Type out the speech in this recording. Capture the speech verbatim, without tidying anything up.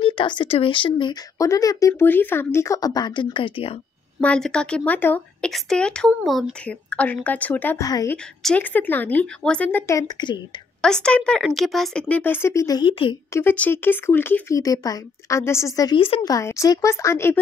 Tough situation में उन्होंने अपनी पूरी फैमिली को अबैंडन कर दिया। मालविका के मदर एक stay at home mom थे और उनका छोटा भाई जेक सितलानी was in the tenth grade. उस टाइम पर उनके पास इतने पैसे भी नहीं थे कि वो जेक के स्कूल की फी दे पाए and this is the reason why Jake was unable.